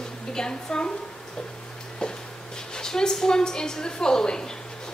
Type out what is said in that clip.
Began from, transformed into the following.